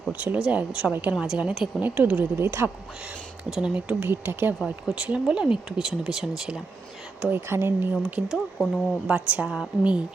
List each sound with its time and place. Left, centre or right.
0.1 s a woman's voice: right
0.3 s a woman's voice: centre
2.4 s speech: right
3.5 s speech: centre
4.0 s speech: right
4.6 s speech: centre
7.3 s speech: right
8.0 s speech: centre
8.5 s speech: centre
9.0 s a woman's voice: centre